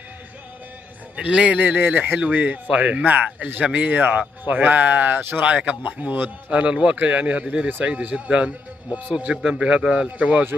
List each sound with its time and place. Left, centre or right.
1.1 s a man's voice: centre
6.5 s speech: centre